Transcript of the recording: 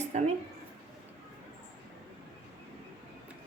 તમે.